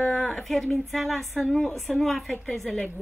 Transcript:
fierbințeala să nu afecteze legumele.